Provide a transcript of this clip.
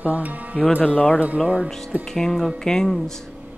You are the Lord of Lords, the King of Kings.